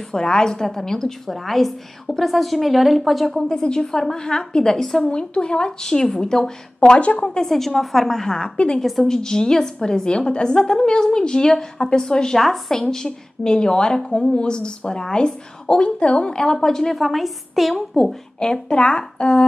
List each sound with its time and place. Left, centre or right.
0.1 s a woman's voice: centre
3.3 s a woman's voice: centre
5.0 s a woman's voice: left
7.4 s a woman's voice: centre; by 8.7 s left
8.7 s a woman's voice: centre
9.0 s a woman's voice: centre
15.8 s a woman's voice: left
16.9 s a woman's voice: centre
18.4 s a woman's voice: left